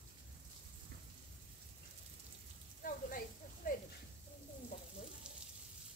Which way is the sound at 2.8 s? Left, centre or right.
Left.